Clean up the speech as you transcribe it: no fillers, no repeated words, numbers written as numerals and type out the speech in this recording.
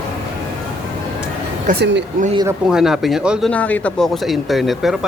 Kasi mahirap pong hanapin yan. Although nakakita po ako sa internet, pero